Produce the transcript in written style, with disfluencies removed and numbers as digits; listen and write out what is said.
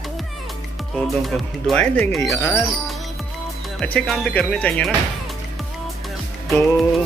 पौधों को दुआएं देंगे यार, अच्छे काम भी करने चाहिए ना। तो।